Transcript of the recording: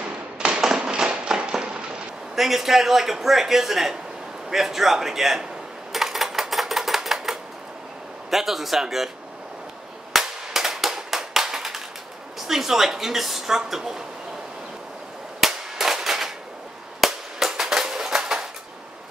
Thing is kind of like a brick, isn't it? We have to drop it again. That doesn't sound good. These things are like indestructible.